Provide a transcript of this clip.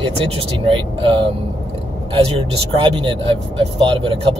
It's interesting, right? As you're describing it, I've thought about a couple